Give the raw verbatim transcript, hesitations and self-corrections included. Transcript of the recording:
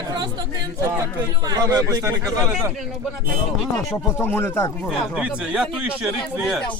Просто тим контролювати. Кроме, аби сте не казали, так. Ну, що потім не так було. Дивіться, я тут ще рік не є.